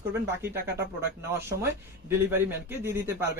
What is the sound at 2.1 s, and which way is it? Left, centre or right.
Speech, centre.